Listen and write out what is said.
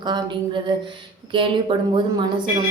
அப்படிங்கிறத கேள்விப்படும்போது மனசு ரொம்ப.